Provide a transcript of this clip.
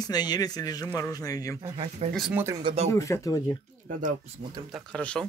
Наелись и лежим, мороженое едим. Ага, и смотрим гадалку. Душ отводи. Гадалку смотрим. Так, хорошо.